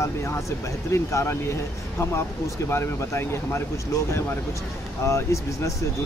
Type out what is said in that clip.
में यहाँ से बेहतरीन कारा लिए हैं। हम आपको उसके बारे में बताएंगे। हमारे कुछ लोग हैं, हमारे कुछ इस बिज़नेस से जुड़े।